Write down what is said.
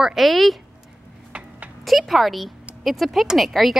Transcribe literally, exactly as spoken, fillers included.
A tea party. It's a picnic. Are you guys